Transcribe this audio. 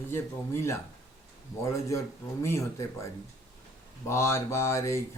যে প্রমীলা, বড়জোর প্রমি হতে পারি। বারবার এই।